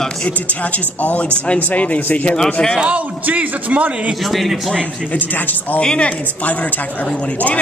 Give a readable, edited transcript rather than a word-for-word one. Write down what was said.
It detaches all Xyz. I didn't say anything, so you can't really say. Oh, jeez, it's money. It detaches all. It gains 500 attack for every one he detaches.